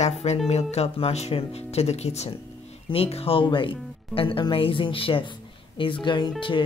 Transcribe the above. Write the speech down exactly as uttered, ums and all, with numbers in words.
Saffron milk cup mushroom to the kitchen. Nick Holway, an amazing chef, is going to